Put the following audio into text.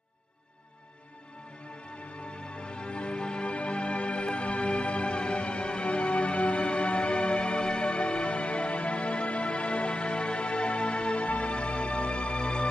(no speech)